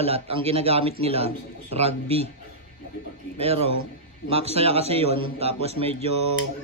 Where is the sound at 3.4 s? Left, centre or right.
Right.